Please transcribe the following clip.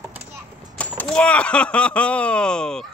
Yeah. Whoa!